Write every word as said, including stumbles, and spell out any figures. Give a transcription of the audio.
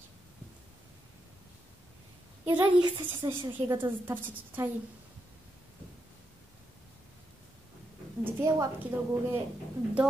Jeżeli chcecie coś takiego, to zostawcie tutaj dwie łapki do góry. Do